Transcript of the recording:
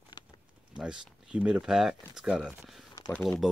Nice Humidipak. It's got a like a little